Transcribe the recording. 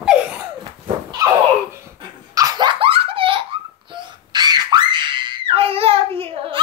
I love you.